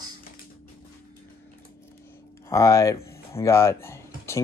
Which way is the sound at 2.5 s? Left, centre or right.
Centre.